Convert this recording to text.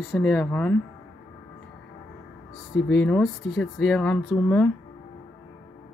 Bisschen näher ran. Das ist die Venus, die ich jetzt näher ranzoome.